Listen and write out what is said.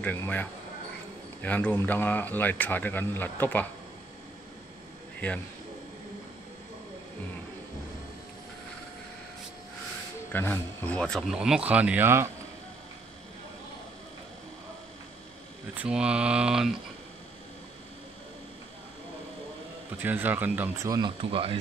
Reng mai a tihian room danga light tha te kan la tawp a hian kan han vuah chawp nawk nawk kha a ni a tichuan Pathian zar kan dam chuan naktukah.